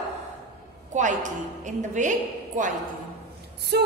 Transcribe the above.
quietly, in the way quietly. So